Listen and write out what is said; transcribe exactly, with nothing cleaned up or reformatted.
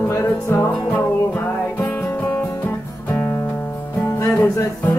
But it's all alright. That is, I think.